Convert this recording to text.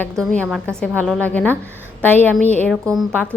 একদমই আমার কাছে ভালো লাগে না। তাই আমি এরকম পাতলা।